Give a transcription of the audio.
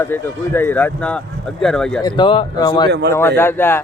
છે તો સુઈ જાય, રાતના 11 વાગ્યા છે. તો સુબહ મળતે અમારા દાદા.